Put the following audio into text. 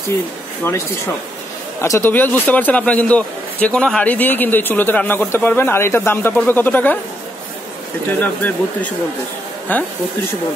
Non stick সব। আচ্ছা, তো ভিউয়ার্স বুঝতে পারছেন আপনারা কিন্তু যে কোনো হাঁড়ি দিয়ে কিন্তু এই চুলোতে রান্না করতে পারবেন। আর এটার দামটা পড়বে কত টাকা? এটা হলো আপনার 3250। হ্যাঁ, 3250।